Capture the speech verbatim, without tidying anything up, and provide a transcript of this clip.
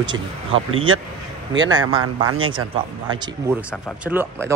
Chỉnh hợp lý nhất, miễn là em An bán nhanh sản phẩm và anh chị mua được sản phẩm chất lượng vậy thôi.